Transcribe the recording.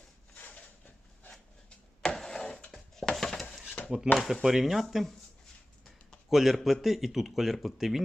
От можете порівняти колір плити і тут колір плити. Він